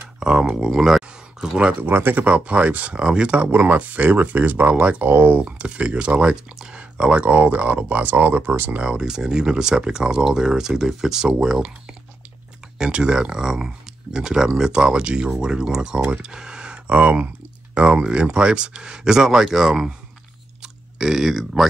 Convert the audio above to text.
When I think about Pipes, he's not one of my favorite figures, but I like all the figures. I like all the Autobots, all their personalities, and even the Decepticons, all theirs. They fit so well into that mythology or whatever you want to call it. In Pipes, it's not like my